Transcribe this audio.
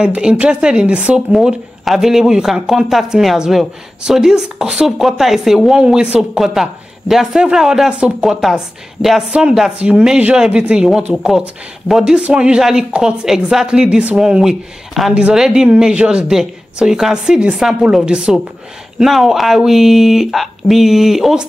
Interested in the soap mold available, you can contact me as well. So this soap cutter is a one-way soap cutter. There are several other soap cutters. There are some that you measure everything you want to cut, but this one usually cuts exactly this one way and is already measured there. So you can see the sample of the soap. Now I will be